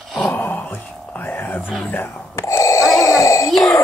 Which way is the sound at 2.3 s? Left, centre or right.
Left.